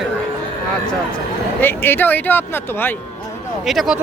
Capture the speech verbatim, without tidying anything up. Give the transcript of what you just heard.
আচ্ছা আচ্ছা, এ- এটাও এটাও আপনার তো ভাই? এটা কত?